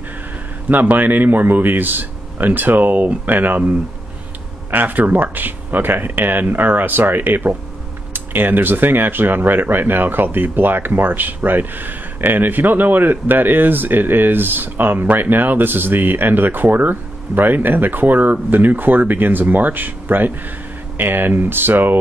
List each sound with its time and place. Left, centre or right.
0.7 s speech: right